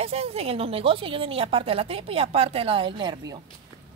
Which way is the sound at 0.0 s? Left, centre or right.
Right.